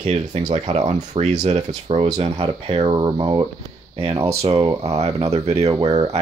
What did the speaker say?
To things like how to unfreeze it if it's frozen, how to pair a remote, and also I have another video where I